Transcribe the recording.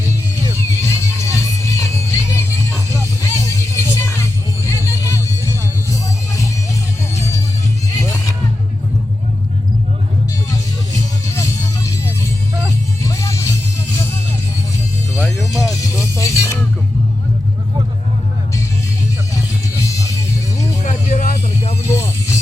Твою мать, что со звуком? Звук, оператор, говно.